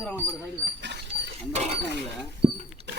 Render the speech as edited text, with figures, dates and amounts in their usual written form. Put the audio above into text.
அந்த பக்கம் இல்லை.